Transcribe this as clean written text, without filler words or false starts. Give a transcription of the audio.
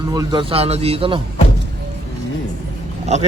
Holder sana dito, no? Okay.